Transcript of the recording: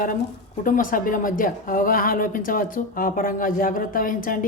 కుటుంబ సభ్యుల మధ్య అవగాహన లోపించవచ్చు. ఆ పరంగా జాగ్రత్త వహించండి.